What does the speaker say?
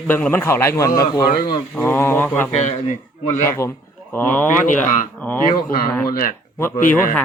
เบิ่งแล้วมันเข้าหลายงวดมาปู เขาเลยงวด อ๋อครับผม อันนี้งวดแรก ครับผมอ๋อนี่แหละอ๋อ ปี65งวดแรก งวดปี65